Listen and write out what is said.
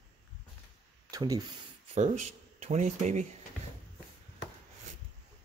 21st? 20th maybe?